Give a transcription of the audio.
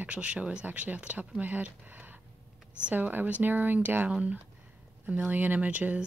Actual show is actually off the top of my head. So I was narrowing down a million images.